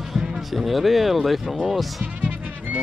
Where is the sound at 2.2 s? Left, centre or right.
Right.